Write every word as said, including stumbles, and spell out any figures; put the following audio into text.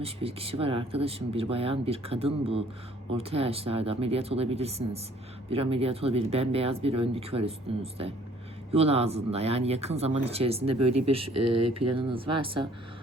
Bir kişi var arkadaşım, bir bayan, bir kadın bu. Orta yaşlarda ameliyat olabilirsiniz. Bir ameliyat olabilir. Bembeyaz bir önlük var üstünüzde. Yol ağzında, yani yakın zaman içerisinde böyle bir e, planınız varsa.